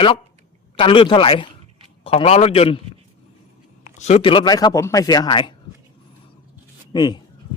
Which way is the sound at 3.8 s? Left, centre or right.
Left.